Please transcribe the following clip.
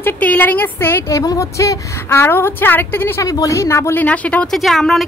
Tailoring এর set এবং হচ্ছে আরো হচ্ছে আরেকটা জিনিস আমি বলি না বললি না, সেটা হচ্ছে যে আমরা অনেক।